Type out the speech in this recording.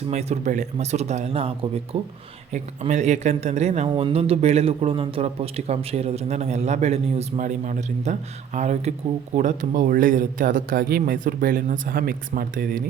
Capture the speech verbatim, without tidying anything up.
ಮೈಸೂರು ಬೇಳೆ ಮಸೂರು ದಾಲನ್ನು ಹಾಕೋಬೇಕು. ಯಾಕೆ ಆಮೇಲೆ ಏಕಂತಂದರೆ ನಾವು ಒಂದೊಂದು ಬೇಳೆಲೂ ಕೂಡ ಒಂದೊಂದು ಥರ ಪೌಷ್ಟಿಕಾಂಶ ಇರೋದ್ರಿಂದ ನಾವು ಎಲ್ಲ ಬೇಳೆನೂ ಯೂಸ್ ಮಾಡಿ ಮಾಡೋದ್ರಿಂದ ಆರೋಗ್ಯಕ್ಕೂ ಕೂಡ ತುಂಬ ಒಳ್ಳೆಯದಿರುತ್ತೆ. ಅದಕ್ಕಾಗಿ ಮೈಸೂರು ಬೇಳೆನೂ ಸಹ ಮಿಕ್ಸ್ ಮಾಡ್ತಾಯಿದ್ದೀನಿ.